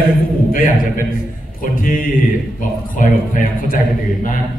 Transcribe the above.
เป็นคู่หูก็อยากจะเป็นคนที่แบบคอยแบบพยายามเข้าใจคนอื่นมาก